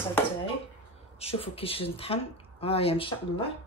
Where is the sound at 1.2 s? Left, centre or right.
Centre.